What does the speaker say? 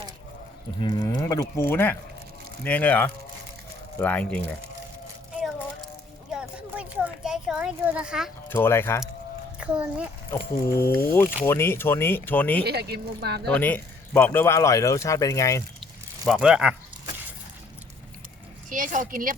อื้อหือปลาดุกฟูเนี่ยเองเลยเหรอลายจริงๆเลย เดี๋ยวท่านผู้ชมจะโชว์ให้ดูนะคะ โชว์อะไรคะ โชว์นี้ โอ้โห โชว์นี้ โชว์นี้ โชว์นี้ อยากกินมุมมาม โชว์นี้ บอกด้วยว่าอร่อยแล้วรสชาติเป็นไง บอกด้วยอ่ะ ชี้โชว์กินเรียบ